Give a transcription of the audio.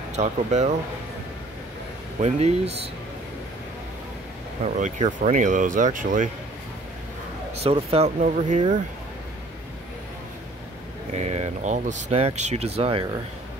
Taco Bell, Wendy's. I don't really care for any of those actually. Soda fountain over here. And all the snacks you desire.